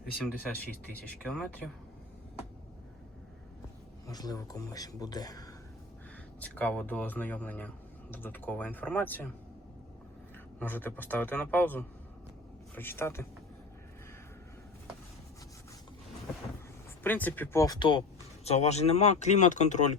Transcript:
86 тисяч кілометрів. Можливо, комусь буде цікаво до ознайомлення додаткова інформація. Можете поставити на паузу, прочитати. В принципі, по авто зауважень нема. Клімат-контроль,